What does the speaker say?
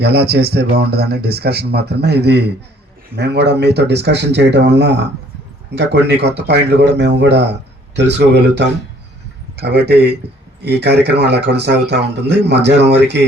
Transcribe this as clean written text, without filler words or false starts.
ఎలా చేస్తే బాగుంటుందనే డిస్కషన్ మాత్రమే ఇది. మేము కూడా మీతో డిస్కషన్ చేయటం వలన ఇంకా కొన్ని కొత్త పాయింట్లు కూడా మేము కూడా తెలుసుకోగలుగుతాం. కాబట్టి ఈ కార్యక్రమం అలా కొనసాగుతూ ఉంటుంది మధ్యాహ్నం వరకు.